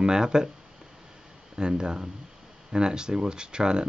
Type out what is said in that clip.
Map it, and actually we'll try that.